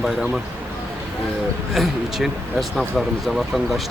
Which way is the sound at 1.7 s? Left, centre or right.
Centre.